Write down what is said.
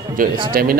जो स्टेमिना।